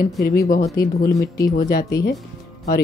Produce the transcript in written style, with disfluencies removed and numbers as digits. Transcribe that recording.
फिर भी बहुत ही धूल मिट्टी हो जाती है। और।